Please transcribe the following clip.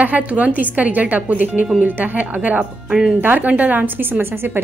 है। तुरंत इसका रिजल्ट आपको देखने को मिलता है। अगर आप dark under arms की समस्या से।